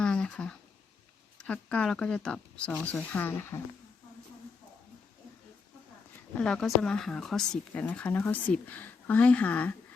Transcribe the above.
5 นะคะ ถ้า9เราก็จะตอบ2ส่วน5นะคะ แล้วเราก็จะมาหาข้อ 10 กันนะคะในข้อ 10เขาให้หา